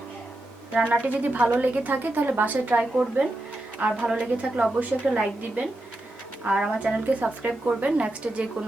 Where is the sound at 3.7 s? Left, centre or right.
Right.